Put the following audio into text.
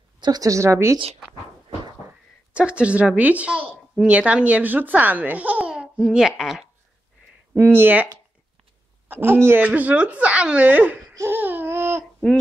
Co chcesz zrobić? Co chcesz zrobić? Nie, tam nie wrzucamy. Nie. Nie. Nie wrzucamy.